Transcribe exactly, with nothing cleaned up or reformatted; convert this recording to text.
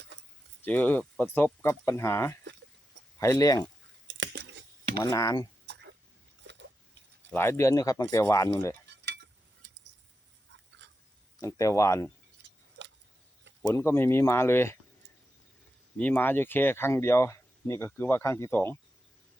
เจอประสบกับปัญหา ภัยแล้ง มานาน หลายเดือนอยู่ครับตั้งแต่วานนู่นเลย ตั้งแต่วาน ฝนก็ไม่มีมาเลย มีมาอยู่แค่ครั้งเดียว นี่ก็คือว่าครั้งที่สอง